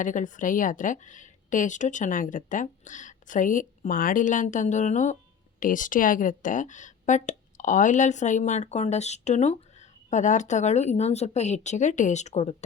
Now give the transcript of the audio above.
ತರಕಾರಿಗಳು ಫ್ರೈ ಆದರೆ ಟೇಸ್ಟು ಚೆನ್ನಾಗಿರುತ್ತೆ. ಫ್ರೈ ಮಾಡಿಲ್ಲ ಅಂತಂದ್ರೂ ಟೇಸ್ಟಿಯಾಗಿರುತ್ತೆ. ಬಟ್ ಆಯಿಲಲ್ಲಿ ಫ್ರೈ ಮಾಡಿಕೊಂಡಷ್ಟು ಪದಾರ್ಥಗಳು ಇನ್ನೊಂದು ಸ್ವಲ್ಪ ಹೆಚ್ಚಿಗೆ ಟೇಸ್ಟ್ ಕೊಡುತ್ತೆ.